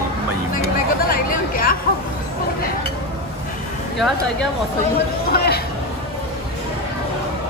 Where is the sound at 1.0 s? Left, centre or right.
Left.